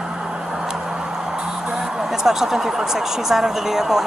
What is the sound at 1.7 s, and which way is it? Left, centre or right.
Speech, centre.